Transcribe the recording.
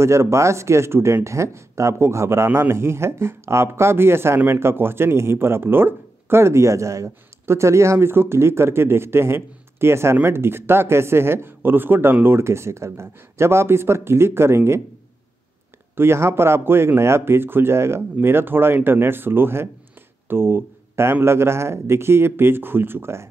2022 के स्टूडेंट हैं तो आपको घबराना नहीं है, आपका भी असाइनमेंट का क्वेश्चन यहीं पर अपलोड कर दिया जाएगा। तो चलिए हम इसको क्लिक करके देखते हैं कि असाइनमेंट दिखता कैसे है और उसको डाउनलोड कैसे करना है। जब आप इस पर क्लिक करेंगे तो यहाँ पर आपको एक नया पेज खुल जाएगा। मेरा थोड़ा इंटरनेट स्लो है तो टाइम लग रहा है। देखिए ये पेज खुल चुका है।